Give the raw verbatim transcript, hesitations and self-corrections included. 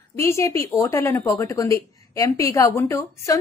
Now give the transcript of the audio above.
BJP ఓటర్లను పోగొట్టుకుంది. ఎంపీగా ఉంటూ సొంత